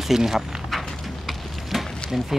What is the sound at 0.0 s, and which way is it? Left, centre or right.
Speech, centre.